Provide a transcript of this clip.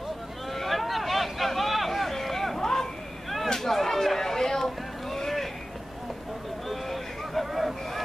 Good job, Will.